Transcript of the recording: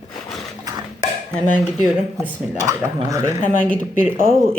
Hemen gidiyorum. Bismillahirrahmanirrahim. Hemen gidip bir... Oh,